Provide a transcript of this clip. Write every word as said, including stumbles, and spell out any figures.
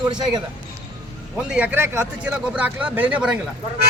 ವರ್ಷ ಆಗ್ಯದ. ಒಂದು ಎಕರೆಗೆ ಹತ್ತು ಚೀಲ ಗೊಬ್ಬರ ಹಾಕ್ಲ ಬೆಳೆನೇ ಬರಂಗಿಲ್ಲ.